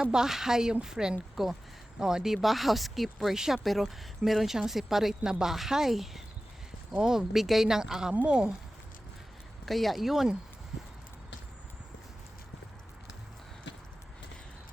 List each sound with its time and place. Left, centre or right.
0.0 s speech: centre
8.1 s speech: right
9.6 s speech: centre